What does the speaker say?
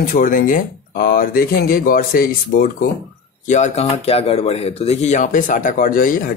छोड़ देंगे और देखेंगे गौर से इस बोर्ड को कि और कहाँ क्या गड़बड़ है। तो देखिए यहाँ पे साटा कॉर्ड जो है ये हट।